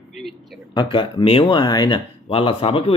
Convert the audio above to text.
మేము ఆయన వాళ్ళ సభకు.